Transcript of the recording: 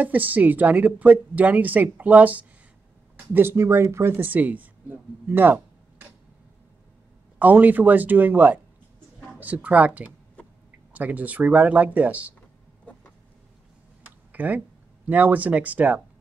Parentheses. Do I need to say plus this numerator parentheses? No. No. Only if it was doing what? Subtracting. So I can just rewrite it like this. Okay. Now what's the next step?